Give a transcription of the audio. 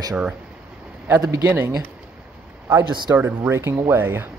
At the beginning, I just started raking away.